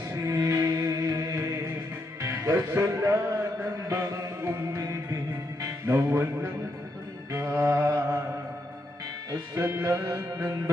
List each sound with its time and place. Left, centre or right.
0.1 s music: right
2.2 s speech: right
3.8 s music: right
7.3 s mantra: right
9.6 s music: right